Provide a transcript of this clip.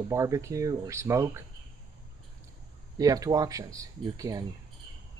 Barbecue or smoke, you have two options. You can